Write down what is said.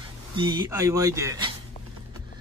DIY で。